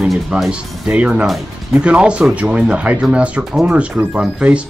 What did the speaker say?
Advice day or night. You can also join the HydroMaster Owners Group on Facebook.